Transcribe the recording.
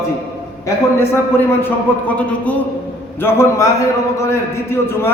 এখন নেশাব পরিমাণ সম্পদ কতটুকু? যখন মাহে রমাদানের দ্বিতীয় জুমা।